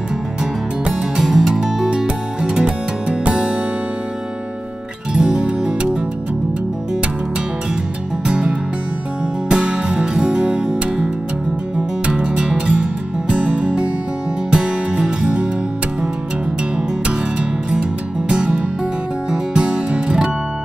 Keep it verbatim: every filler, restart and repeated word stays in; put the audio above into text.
(no speech)